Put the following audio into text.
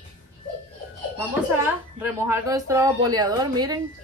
Vamos a remojar nuestro boleador, miren.